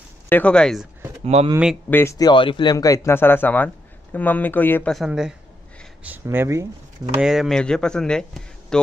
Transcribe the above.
देखो guys, mummy बेचती है ऑरिफ्लेम का इतना सारा सामान, तो मम्मी को ये पसंद है, मैं भी मुझे पसंद है। तो।